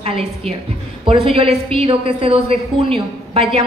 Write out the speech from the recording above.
A la izquierda. Por eso yo les pido que este 2 de junio vayamos.